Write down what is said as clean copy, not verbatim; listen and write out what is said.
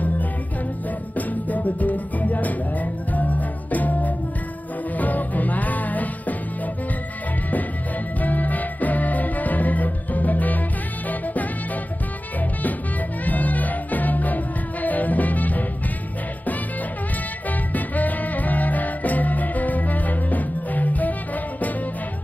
Mis años se perdiste ya. Poco más.